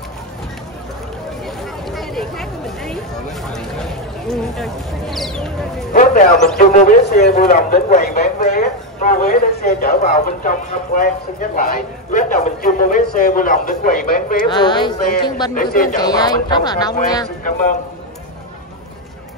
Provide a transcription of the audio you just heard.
Khách nào mình chưa mua vé xe vui lòng đến quầy bán vé, mua vé để xe chở vào bên trong tham quan. Xin nhắc lại, khách nào mình chưa mua vé xe vui lòng đến quầy bán vé, mua vé xe chiến binh để xe chở vào bên trong tham quan. Rất là đông nha. Xin cảm ơn.